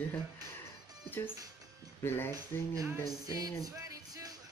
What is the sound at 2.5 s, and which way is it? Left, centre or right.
Music, left.